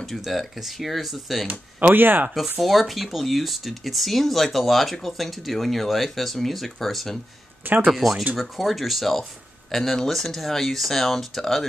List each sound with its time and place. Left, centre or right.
0.0 s speech: centre
1.5 s speech: right
2.6 s speech: centre
7.6 s speech: right
7.9 s speech: centre